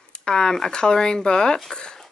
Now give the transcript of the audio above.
A coloring book.